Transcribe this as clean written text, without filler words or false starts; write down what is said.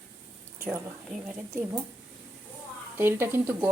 চলো এবারে দেব। তেলটা কিন্তু।